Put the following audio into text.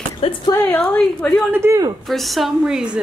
Let's play, Ollie. What do you want to do? For some reason,